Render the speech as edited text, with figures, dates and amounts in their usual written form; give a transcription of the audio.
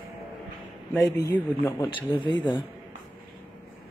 Maybe you would not want to live either.